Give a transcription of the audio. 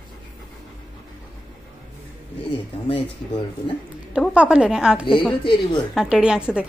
ले लेता हूँ मैं इसकी बॉल को ना। तो वो पापा ले रहे हैं, आँख देखो। ले लो तेरी बॉल। हाँ, टेढ़ी आँख से देखो।